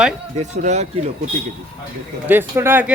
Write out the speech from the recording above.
150 টাকা কিলো, প্রতি কেজি। 150 টাকা।